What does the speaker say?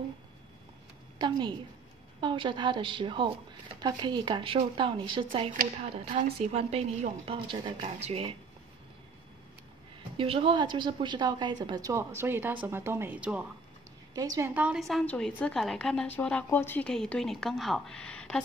当你抱着他的时候，他可以感受到你是在乎他的，他很喜欢被你拥抱着的感觉。有时候他就是不知道该怎么做，所以他什么都没做。给选到第三组字卡来看，他说他过去可以对你更好，他。